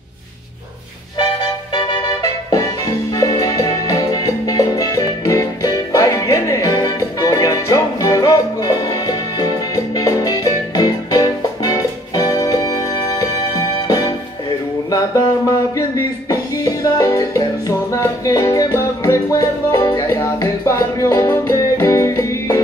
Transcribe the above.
Ahí viene Doña Chongoloco. Era una dama bien distinguida, el personaje que más recuerdo de allá del barrio donde vivía.